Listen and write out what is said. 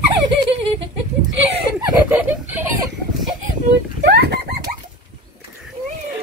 മുട്ട.